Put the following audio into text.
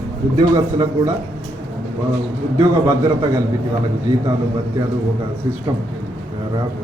ఉద్యోగస్తులకు కూడా ఉద్యోగ భద్రత కల్పించి వాళ్ళకు జీతాలు, భత్యాలు, ఒక సిస్టమ్.